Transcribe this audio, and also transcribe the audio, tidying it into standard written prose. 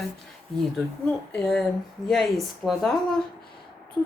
їдуть. Ну, я її складала. Тут.